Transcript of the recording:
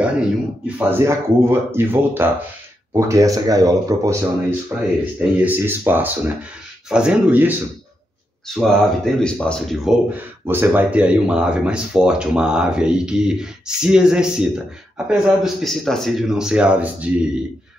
Nenhum e fazer a curva e voltar, porque essa gaiola proporciona isso para eles, tem esse espaço, né? Fazendo isso, sua ave tendo espaço de voo, você vai ter aí uma ave mais forte, uma ave aí que se exercita. Apesar dos psitacídeos não ser aves de